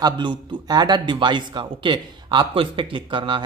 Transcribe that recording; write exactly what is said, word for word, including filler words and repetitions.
a Bluetooth add a device का। Okay, आपको इस पर क्लिक करना है।